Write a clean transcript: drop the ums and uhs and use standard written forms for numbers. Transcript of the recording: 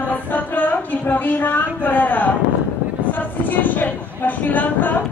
Number 17 ki Pravina Pereira. Substitution for Sri Lanka.